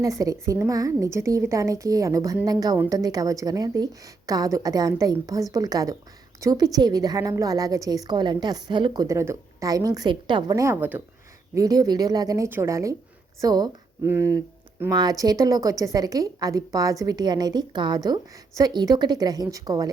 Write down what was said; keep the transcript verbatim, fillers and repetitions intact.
సరే సినిమా నిజ జీవితానికి అనుబంధంగా ఉంటుంది కావచ్చు, కానీ అది కాదు, అది అంత ఇంపాసిబుల్ కాదు. చూపించే విధానంలో అలాగ చేసుకోవాలంటే అస్సలు కుదరదు, టైమింగ్ సెట్ అవ్వనే అవ్వదు. వీడియో వీడియో లాగానే చూడాలి. సో మా చేతుల్లోకి వచ్చేసరికి అది పాజిటివిటీ అనేది కాదు. సో ఇదొకటి గ్రహించుకోవాలి.